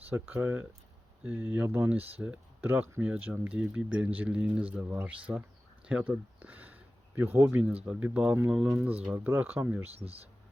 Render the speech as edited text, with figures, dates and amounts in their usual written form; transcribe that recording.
Sakai yabanisi bırakmayacağım diye bir bencilliğiniz de varsa ya da bir hobiniz var, bir bağımlılığınız var, bırakamıyorsunuz.